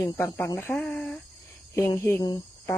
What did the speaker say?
งปังๆนะคะ เฮงเฮง